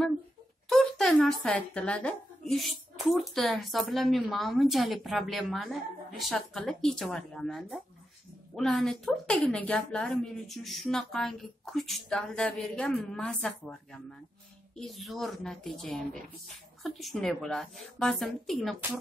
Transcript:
To'rtta narsa aytdilarda, uch to'rtta narsa bilan men mana bunchalik problemani решать qilib yechib yuborganmanda. Ularni to'rttagina gaplari men uchun shunaqangi kuch dalda bergan, maza qilib yuborganman. И zo'r natija ham bergan. Xuddi shunday bo'ladi. Ba'zan bittagina.